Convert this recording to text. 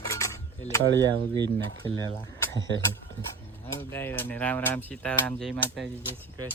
ફળિયા વગરના ખેલેલા. હાલો ડાયરાને રામ રામ, સીતારામ, જય માતાજી, જય શ્રી કૃષ્ણ.